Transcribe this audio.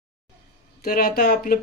तर आता आपलं.